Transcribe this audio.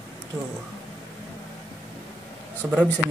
Tuh. Sebenarnya bisa.